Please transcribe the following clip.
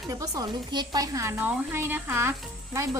เดี๋ยวป้าสอนลูกเทสไปหาน้องให้นะคะไล่เบ